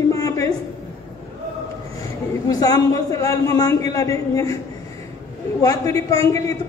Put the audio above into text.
Mabes. Ibu Sambo selalu memanggil adiknya. Waktu dipanggil itu.